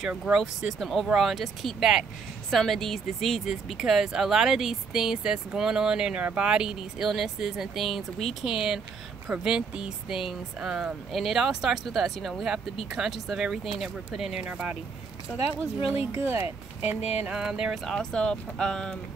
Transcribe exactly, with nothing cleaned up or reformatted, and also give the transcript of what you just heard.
Your growth system overall, and just keep back some of these diseases, because a lot of these things that's going on in our body, these illnesses and things, we can prevent these things. Um, and it all starts with us. You know, we have to be conscious of everything that we're putting in our body. So that was really good. And then um, there was also um,